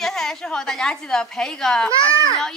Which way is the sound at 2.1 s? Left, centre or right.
Right.